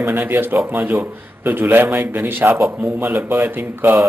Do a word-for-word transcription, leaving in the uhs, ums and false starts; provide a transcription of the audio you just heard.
મહિનાથી આ સ્ટોકમાં જો તો જુલાઈમાં એક ઘણી શાર્પ અપમૂવમાં લગભગ I think.